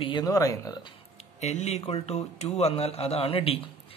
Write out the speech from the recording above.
എന്ന് പറയുന്നത്. L equal to 2 വന്നാൽ അതാണ് ഡി.